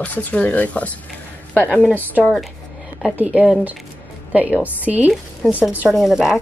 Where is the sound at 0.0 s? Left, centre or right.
Left.